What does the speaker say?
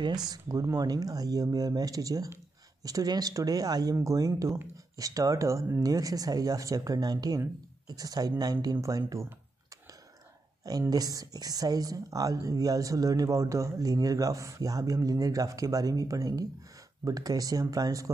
Students, good morning. I am your math teacher. Students, today I am going to start a new exercise of chapter 19, exercise 19.2. In this exercise we also learn about the linear graph. यहाँ भी हम linear graph के बारे में पढ़ेंगे, but कैसे हम points को।